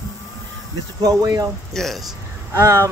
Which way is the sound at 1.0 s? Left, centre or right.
Right.